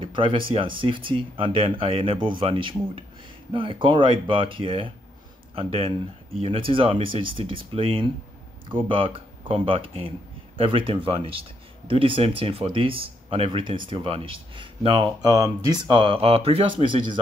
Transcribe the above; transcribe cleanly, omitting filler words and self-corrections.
The privacy and safety, and then I enable vanish mode. Now I come right back here, and then you notice our message still displaying. Go back, come back in, everything vanished. Do the same thing for this, and everything still vanished. Now, our previous message is